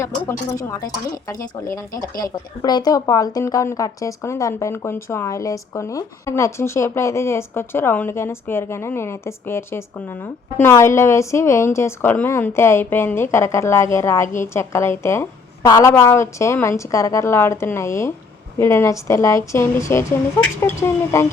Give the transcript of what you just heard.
అప్పుడు కొంచెం కొంచెం వాటర్ వేసుకొని తడి చేసుకోవాలి, లేదంటే గట్టిగా అయిపోతాయి. ఇప్పుడైతే ఒక పాలిథిన్ కవర్ని కట్ చేసుకొని దానిపైన కొంచెం ఆయిల్ వేసుకొని నాకు నచ్చిన షేప్లో అయితే చేసుకోవచ్చు, రౌండ్గానే స్క్వేర్గానే. నేనైతే స్క్వేర్ చేసుకున్నాను. వాటిని ఆయిల్లో వేసి వేయించేసుకోవడమే, అంతే అయిపోయింది. కరకరలాగే రాగి చెక్కలు అయితే చాలా బాగా వచ్చాయి, మంచి కరకరలాడుతున్నాయి. వీడియో నచ్చితే లైక్ చేయండి, షేర్ చేయండి, సబ్స్క్రైబ్ చేయండి. Thank.